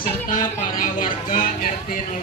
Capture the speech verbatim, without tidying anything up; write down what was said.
Serta para warga R T nol.